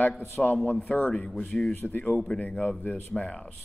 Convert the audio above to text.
Fact that Psalm 130 was used at the opening of this Mass.